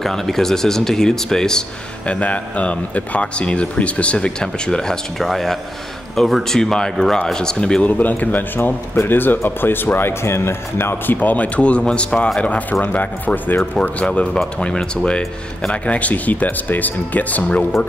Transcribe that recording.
On it because this isn't a heated space, and that epoxy needs a pretty specific temperature that it has to dry at. Over to my garage. It's going to be a little bit unconventional, but it is a place where I can now keep all my tools in one spot. I don't have to run back and forth to the airport because I live about 20 minutes away, and I can actually heat that space and get some real work.